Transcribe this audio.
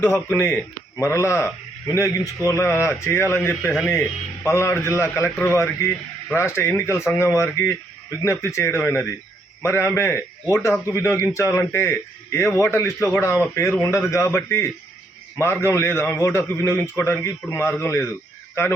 హక్కుని మరలా వినియోగించుకోవాలా చేయాలని చెప్పి అని పల్నాడు జిల్లా కలెక్టర్ వారికి, రాష్ట్ర ఎన్నికల సంఘం వారికి విజ్ఞప్తి చేయడమైనది. మరి ఆమె ఓటు హక్కు వినియోగించాలంటే ఏ ఓటర్ లిస్టులో కూడా ఆమె పేరు ఉండదు కాబట్టి మార్గం లేదు. ఆమె ఓటు హక్కు వినియోగించుకోవడానికి ఇప్పుడు మార్గం లేదు. కానీ.